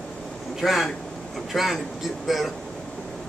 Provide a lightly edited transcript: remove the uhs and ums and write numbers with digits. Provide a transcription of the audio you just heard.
I'm trying to get better.